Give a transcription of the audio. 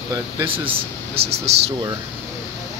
But this is the store.